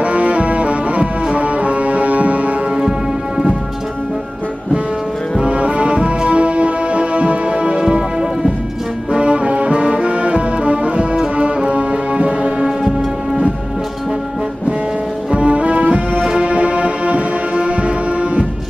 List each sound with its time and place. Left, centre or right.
0.0 s music: right
5.4 s music: right
9.1 s brass instrument: right
11.3 s music: right
15.3 s music: right